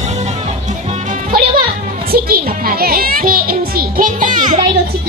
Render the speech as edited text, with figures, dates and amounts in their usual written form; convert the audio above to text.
これはチキンのカードね。KFC、ケンタッキーフライドチキン。